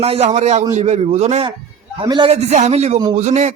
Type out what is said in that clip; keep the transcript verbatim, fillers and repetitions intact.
নাই যে আমার এই আগুন লিবে, বুঝনে? আমি লাগে দিছে, আমি লিব, বুঝনে?